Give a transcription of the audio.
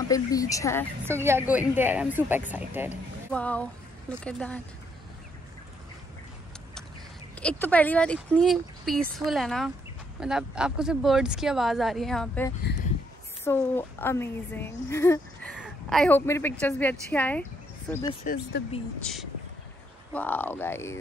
पे बीच है, so we are going there. I am super excited. Wow, look at that. एक तो पहली बात इतनी पीसफुल है ना, मतलब आपको सिर्फ बर्ड्स की आवाज़ आ रही है यहाँ पे। So amazing. I hope मेरी पिक्चर्स भी अच्छी आए। So this is the beach. Wow guys.